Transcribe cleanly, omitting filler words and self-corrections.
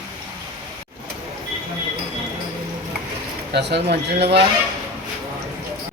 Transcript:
Prasad మంచినీళ్ళవా?